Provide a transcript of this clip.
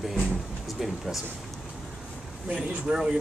Been impressive. Man, he's rarely.